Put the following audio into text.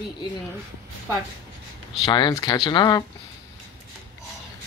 Be eating 5. Cheyenne's catching up.